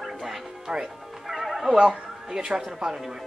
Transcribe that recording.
Dang. Alright. Oh well. You get trapped in a pot anyway.